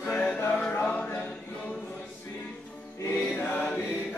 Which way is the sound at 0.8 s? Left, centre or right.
Left.